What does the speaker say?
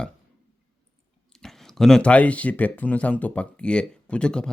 그는 다윗이 베푸는 상도 받기에 부적합하다.